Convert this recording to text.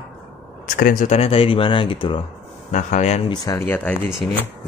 Screenshotannya tadi di mana gitu loh. Nah, kalian bisa lihat aja di sini.